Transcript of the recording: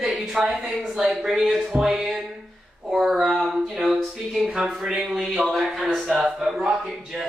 That you try things like bringing a toy in or, you know, speaking comfortingly, all that kind of stuff, but Rocket just